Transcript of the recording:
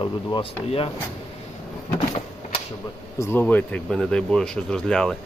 Ставлю два слоя, щоб зловити, якби, не дай Боже, щось розляли.